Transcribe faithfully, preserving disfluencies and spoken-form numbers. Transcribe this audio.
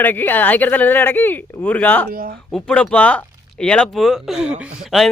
கிடக்கு. அதுக்கடுத்துல என்ன கிடக்கு? ஊறுகாய், உப்புடப்பா, இழப்பு.